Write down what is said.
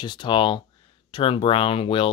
Inches tall, turn brown, wilt.